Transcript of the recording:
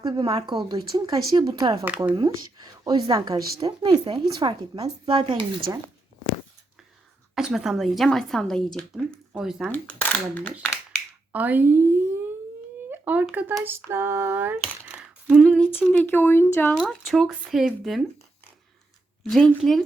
Bir marka olduğu için kaşığı bu tarafa koymuş. O yüzden karıştı. Neyse, hiç fark etmez. Zaten yiyeceğim. Açmasam da yiyeceğim. Açsam da yiyecektim. O yüzden olabilir. Ay arkadaşlar. Bunun içindeki oyuncağı çok sevdim. Renkleri